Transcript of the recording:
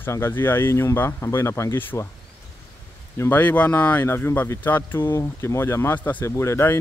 Tangazia hii nyumba ambayo inapangishwa. Nyumba hii bwana ina vyumba vitatu, kimoja master, sebule, dining.